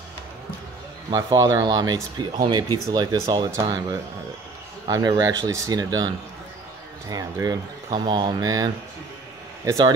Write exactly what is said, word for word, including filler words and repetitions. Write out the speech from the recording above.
My father-in-law makes homemade pizza like this all the time, but I've never actually seen it done. Damn, dude. Come on, man. It's already